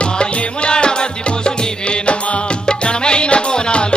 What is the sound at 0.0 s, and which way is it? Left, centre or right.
Music, left.